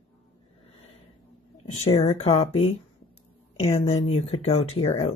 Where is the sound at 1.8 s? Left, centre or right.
Left.